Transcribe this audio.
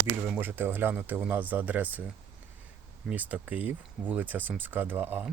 Автомобіль ви можете оглянути у нас за адресою: місто Київ, вулиця Сумська, 2А.